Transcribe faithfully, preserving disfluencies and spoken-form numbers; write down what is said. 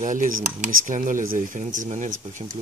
Mezclándolas de diferentes maneras. Por ejemplo,